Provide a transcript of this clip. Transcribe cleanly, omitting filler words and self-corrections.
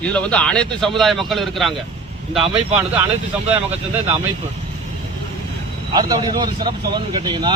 இதுல வந்து அனைத்து சமுதாய மக்கள் இருக்கிறாங்க. இந்த அமைப்பானது அனைத்து சமுதாய மக்கள் சேர்ந்த இந்த அமைப்பு. அடுத்தபடி இன்னொரு சிறப்பு சொல்லணும்னு கேட்டீங்கன்னா,